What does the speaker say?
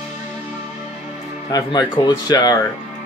Time for my cold shower.